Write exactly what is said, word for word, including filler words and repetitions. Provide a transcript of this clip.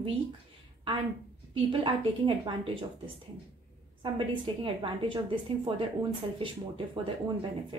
Weak, and people are taking advantage of this thing. Somebody is taking advantage of this thing for their own selfish motive, for their own benefit.